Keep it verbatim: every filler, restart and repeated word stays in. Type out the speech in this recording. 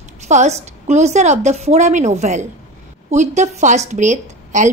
First, closure of the foramen ovale. With the first breath,